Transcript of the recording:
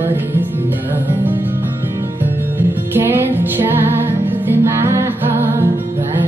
Is love? Can the child within my heart?